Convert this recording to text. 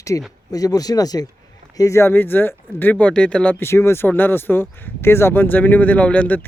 म्हणजे बुरशीनाशक हे जे आम्ही ड्रीप वाटे त्याला पिशवीमध्ये सोडणार असतो, तेच आपण जमिनीमध्ये लावल्यानंतर.